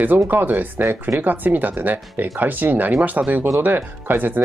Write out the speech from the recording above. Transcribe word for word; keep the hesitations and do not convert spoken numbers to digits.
セゾンカードですね、クレカ積み立てね、開始になりましたということで、解説ね、